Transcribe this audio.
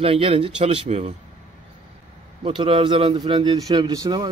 Falan gelince çalışmıyor bu. Motor arızalandı falan diye düşünebilirsin ama.